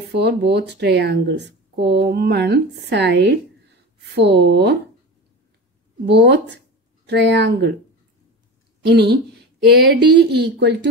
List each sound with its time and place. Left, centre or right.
0.1 s a woman's voice: right
6.0 s a woman's voice: right
8.8 s a woman's voice: right